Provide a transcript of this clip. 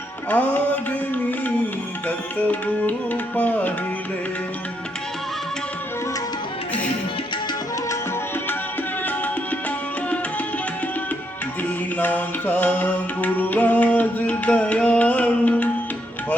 आज मी दत्तगुरु पाहिले. दीनांचा गुरुराज दयाळू.